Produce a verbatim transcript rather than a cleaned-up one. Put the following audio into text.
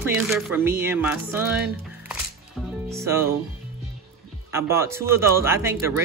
Cleanser for me and my son. So I bought two of those. I think the